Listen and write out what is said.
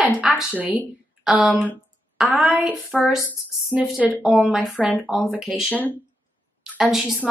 And actually, I first sniffed it on my friend on vacation, and she